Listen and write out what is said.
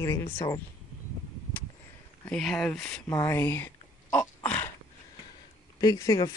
So I have my big thing of